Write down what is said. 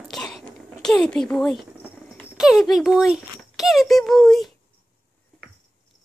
Get it. Get it, big boy. Get it, big boy. Get it, big boy.